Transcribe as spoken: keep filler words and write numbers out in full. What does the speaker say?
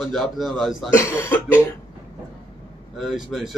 पंजाब, राजस्थान जो, जो इसमें।